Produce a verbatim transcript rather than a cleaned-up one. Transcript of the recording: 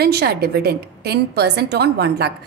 Share dividend ten percent on one lakh.